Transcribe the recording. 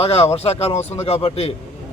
బాగా వర్షాకాలం వస్తుంది కాబట్టి.